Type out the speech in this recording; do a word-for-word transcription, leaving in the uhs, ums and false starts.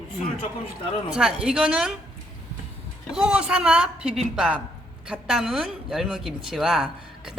술을 조금씩 따라 놓고. 자, 이거는 홍어 삼합 비빔밥, 갓 담은 열무김치와.